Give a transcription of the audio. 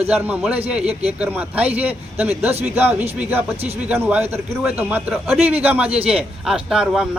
બજારમાં મળે છે, એક એકરમાં થાય છે. તમે 10 વીઘા, 20 વીઘા, 25 વીઘાનું વાવેતર કર્યું હોય તો માત્ર 2.5 વીઘામાં જે છે આ સ્ટાર વામ.